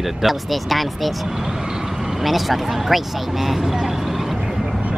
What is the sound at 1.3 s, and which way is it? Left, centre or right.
Speech, centre.